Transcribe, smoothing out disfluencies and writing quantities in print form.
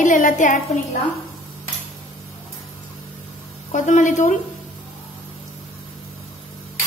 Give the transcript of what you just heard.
எல்லாத்தையும் ஆட் பண்ணிக்கலாம். கொத்தமல்லி தூள்.